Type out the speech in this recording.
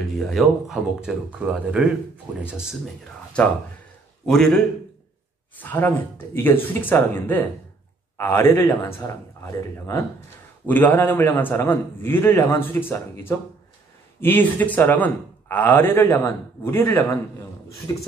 위하여 화목제로 그 아들을 보내셨음이니라. 자, 우리를 사랑했대. 이게 수직사랑인데 아래를 향한 사랑이에요. 아래를 향한. 우리가 하나님을 향한 사랑은 위를 향한 수직사랑이죠. 이 수직사랑은 아래를 향한, 우리를 향한 수직사랑.